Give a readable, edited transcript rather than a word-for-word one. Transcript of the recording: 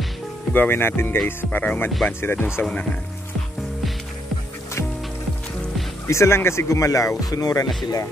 Bugawin natin guys para umadvance sila dun sa unahan. Isa lang kasi gumalaw, sunura na sila.